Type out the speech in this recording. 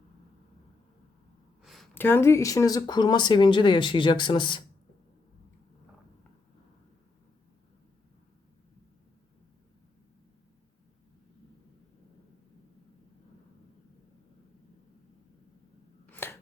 Kendi işinizi kurma sevinci de yaşayacaksınız.